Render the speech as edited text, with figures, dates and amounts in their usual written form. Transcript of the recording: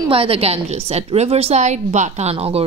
By the Ganges at Riverside, Batanagar.